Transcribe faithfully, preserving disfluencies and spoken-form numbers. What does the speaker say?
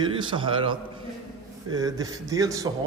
Är det ju så här att eh, det, dels så har